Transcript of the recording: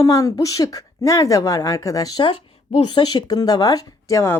Zaman bu şık nerede var arkadaşlar? Bursa şıkkında var. Cevabı.